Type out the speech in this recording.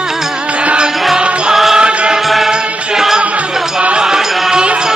Radha Madhava Shyama Gopala.